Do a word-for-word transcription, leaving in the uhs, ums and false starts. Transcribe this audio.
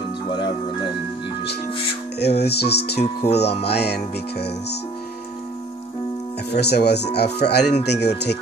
Whatever, and then you just... It was just too cool on my end because at first I was, at first, I didn't think it would take.